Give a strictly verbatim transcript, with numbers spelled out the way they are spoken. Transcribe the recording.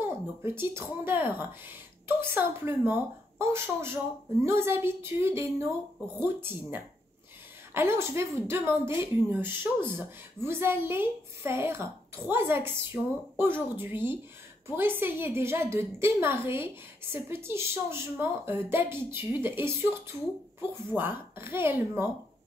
Nos petites rondeurs, tout simplement en changeant nos habitudes et nos routines. Alors, je vais vous demander une chose. Vous allez faire trois actions aujourd'hui pour essayer déjà de démarrer ce petit changement d'habitude et surtout pour voir réellement